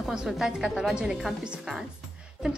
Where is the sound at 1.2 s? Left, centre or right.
Centre.